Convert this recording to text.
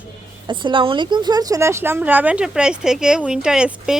আসসালামু আলাইকুম স্যার, চলে আসলাম রাব এন্টারপ্রাইজ থেকে উইন্টার।